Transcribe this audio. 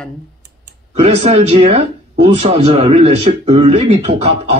Küreselciye ulusalcılar birleşip öyle bir tokat.